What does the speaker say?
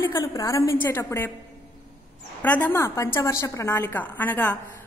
ప్రణాళికలు ప్రారంభించేటప్పుడే ప్రథమ పంచవర్ష ప్రణాళిక అనగా